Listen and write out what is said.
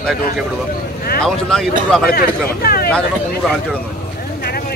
Right, okay விடுவோம். அவங்க சொன்னாங்க 200 ரூபா கழிச்சு எடுக்கிறவன். நான் சொன்னேன் 300 கழிச்சு எடுக்கணும்.